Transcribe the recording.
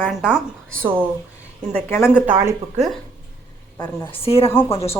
வேண்டாம். ஸோ இந்த கிழங்கு தாளிப்புக்கு பாருங்கள், சீரகம் கொஞ்சம்.